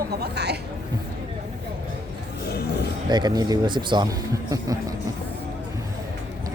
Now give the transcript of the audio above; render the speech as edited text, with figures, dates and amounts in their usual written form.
ก็มาขาย ได้กันนี้รีวิว12